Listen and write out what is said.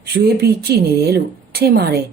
ရွေးပြီးကြည့်နေတယ်လို့ထင်ပါတယ်။